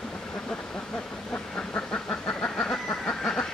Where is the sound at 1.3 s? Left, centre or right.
Left.